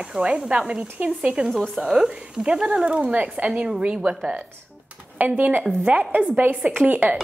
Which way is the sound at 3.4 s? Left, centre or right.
Centre.